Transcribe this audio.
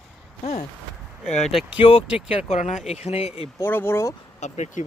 হ্যাঁ, এটা কেউ টেক কেয়ার করে না। এখানে এই বড় বড় আপনার কি।